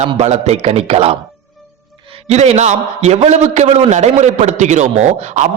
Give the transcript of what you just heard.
நம் பலத்தை கணிக்கலாம். இதை நாம் எவ்வளவுக்கு எவ்வளவு நடைமுறைப்படுத்துகிறோமோ.